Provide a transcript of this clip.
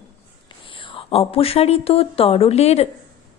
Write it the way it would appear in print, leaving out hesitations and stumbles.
অপসারিত তরলের।